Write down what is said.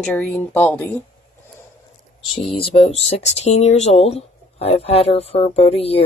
Tangerine Baldie. She's about 16 years old. I've had her for about a year.